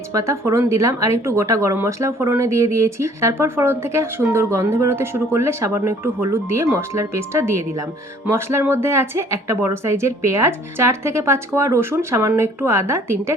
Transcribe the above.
তেজপাতা ফোড়ন দিলাম আর একটু গোটা গরম মশলা ফোড়নে দিয়ে দিয়েছি। তারপর ফোড়ন থেকে সুন্দর গন্ধ বেরোতে শুরু করলে সামান্য একটু হলুদ দিয়ে মশলার পেস্টটা দিয়ে দিলাম। মশলার মধ্যে আছে একটা বড় সাইজের পেঁয়াজ, 4 থেকে 5 কোয়া রসুন, সামান্য একটু আদা, 3টে।